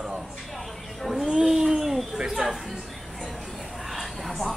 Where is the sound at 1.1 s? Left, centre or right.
Centre.